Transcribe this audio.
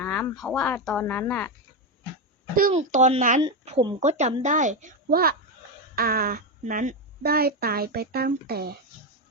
ำเพราะว่าตอนนั้นน่ะ ซึ่งตอนนั้นผมก็จำได้ว่า อานั้นได้ตายไปตั้งแต่